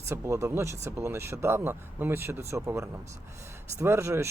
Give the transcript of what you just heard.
Це було давно, чи це було нещодавно, ну ми ще до цього повернемося. Стверджує,